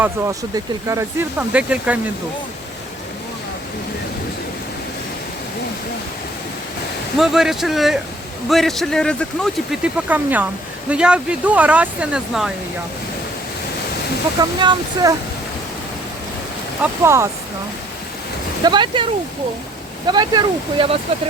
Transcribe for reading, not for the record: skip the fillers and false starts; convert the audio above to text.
Показувала, що декілька разів там декілька медуз. Ми вирішили ризикнути і піти по камням. Ну я обійду, а Растя не знаю як. Ну, по камням це опасно. Давайте руку. Давайте руку, я вас потримаю.